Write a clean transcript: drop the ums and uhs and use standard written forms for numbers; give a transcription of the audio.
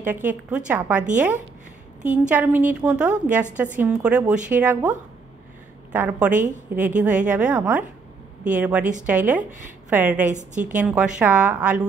এটাকে একটু চাপা দিয়ে 3-4 মিনিট মতো গ্যাসটা সিম করে বসিয়ে রাখবো। তারপরেই রেডি হয়ে যাবে আমার বিয়ের বাড়ির স্টাইলের fried rice. Chicken কষা, আলু।